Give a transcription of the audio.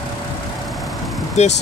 This